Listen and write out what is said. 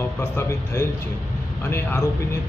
પ્રસ્થાપિત થયેલ છે અને આરોપીને.